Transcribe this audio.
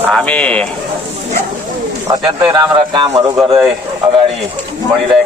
हामी अत्यन्तै राम्रा कामहरू गर्दै अगाडि बढिरहेका।